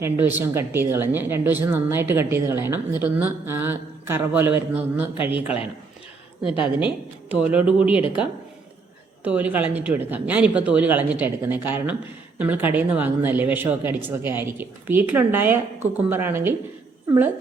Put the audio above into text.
രണ്ട് വശവും കട്ട് ചെയ്ത് കളഞ്ഞ്, രണ്ട് വശവും നന്നായിട്ട് കട്ട് ചെയ്ത് കളയണം. എന്നിട്ടൊന്ന് ആ കറ പോലെ വരുന്നതൊന്ന് കഴുകി കളയണം. എന്നിട്ട് അതിനെ തോലോട് കൂടി എടുക്കാം, തോല് കളഞ്ഞിട്ടും എടുക്കാം. ഞാനിപ്പോൾ തോല് കളഞ്ഞിട്ടാണ് എടുക്കുന്നത്. കാരണം നമ്മൾ കടയിൽ നിന്ന് വാങ്ങുന്നതല്ലേ, വിഷമൊക്കെ അടിച്ചതൊക്കെ ആയിരിക്കും. വീട്ടിലുണ്ടായ കുക്കുംബറാണെങ്കിൽ നമ്മൾ